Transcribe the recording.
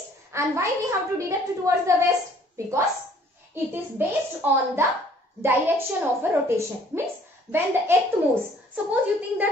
And why we have to deduct towards the west? Because it is based on the direction of a rotation. Means when the earth moves, suppose you think that